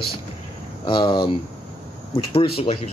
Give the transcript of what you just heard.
Which Bruce looked like he was.